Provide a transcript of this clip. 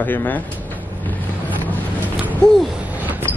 Here, man. Woo.